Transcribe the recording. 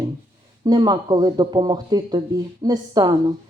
Нема коли допомогти тобі, не стану.